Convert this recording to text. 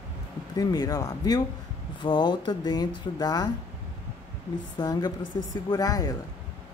O primeiro, ó lá, viu? Volta dentro da miçanga pra você segurar ela.